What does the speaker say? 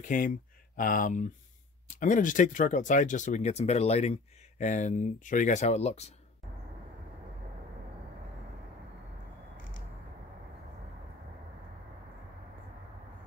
Came. I'm going to just take the truck outside just so we can get some better lighting and show you guys how it looks.